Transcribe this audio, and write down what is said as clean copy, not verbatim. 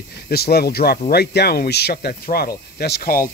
This level dropped right down when we shut that throttle. That's called